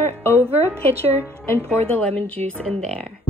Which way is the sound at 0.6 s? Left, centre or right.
Right.